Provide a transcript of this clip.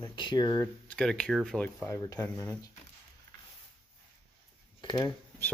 It cure. It's got to cure for like 5 or 10 minutes. Okay, so.